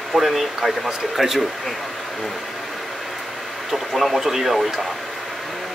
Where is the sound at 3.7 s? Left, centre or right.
Centre.